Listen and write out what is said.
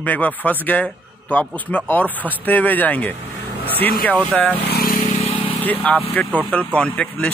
में एक बार फंस गए तो आप उसमें और फंसते हुए जाएंगे। सीन क्या होता है कि आपके total contact list.